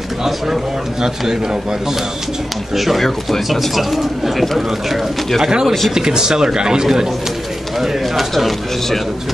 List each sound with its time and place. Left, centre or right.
1.0 s speech: right
2.7 s speech: centre
5.4 s speech: right
8.1 s speech: centre